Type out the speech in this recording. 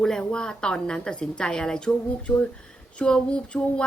แล้วว่าตอนนั้นตัดสินใจอะไรชั่ววูบชั่ววูบชั่ว